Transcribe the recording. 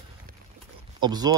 Обзор.